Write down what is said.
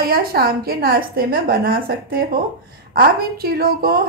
या शाम के नाश्ते में बना सकते हो। आप इन चीलों को